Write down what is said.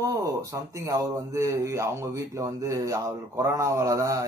Something அவர் வந்து அவங்க வீட்டில் வந்து அவர் கொரோனாவால தான்.